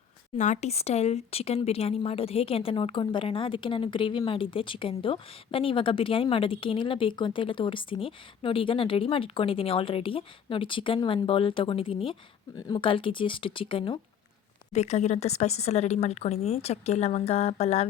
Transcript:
ನಾಟಿ style chicken biryani ಮಾಡೋದು ಹೇಗೆ ಅಂತ ನೋಡ್ಕೊಂಡು ಬರೋಣ. ಅದಕ್ಕೆ ನಾನು ಗ್ರೇವಿ ಮಾಡಿದ್ದೆ ಚಿಕನ್ದು. ಬನ್ನಿ, ಇವಾಗ ಬಿರಿಯಾನಿ ಮಾಡೋದಕ್ಕೆ ಏನೆಲ್ಲ ಬೇಕು ಅಂತ ಎಲ್ಲ ತೋರಿಸ್ತೀನಿ. ನೋಡಿ, ಈಗ ನಾನು ರೆಡಿ ಮಾಡಿಟ್ಕೊಂಡಿದ್ದೀನಿ ಆಲ್ರೆಡಿ. ನೋಡಿ, ಚಿಕನ್ ಒಂದು ಬೌಲಲ್ಲಿ ತೊಗೊಂಡಿದ್ದೀನಿ, 3/4 ಕೆಜಿಯಷ್ಟು ಚಿಕನ್ನು. ಬೇಕಾಗಿರೋಂಥ ಸ್ಪೈಸಸ್ ಎಲ್ಲ ರೆಡಿ ಮಾಡಿಟ್ಕೊಂಡಿದ್ದೀನಿ. ಚಕ್ಕೆ, ಲವಂಗ, ಪಲಾವ್.